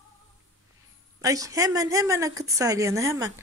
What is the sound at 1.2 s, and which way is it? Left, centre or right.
Speech, centre.